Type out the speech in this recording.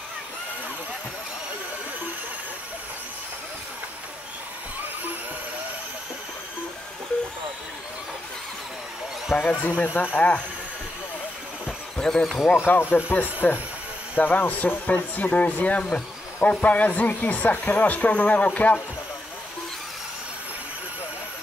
Paradis maintenant à près de trois quarts de piste d'avance sur Pelletier deuxième. Au Paradis qui s'accroche comme numéro 4.